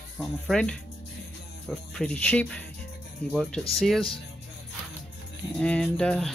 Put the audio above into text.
from a friend for pretty cheap. He worked at Sears, and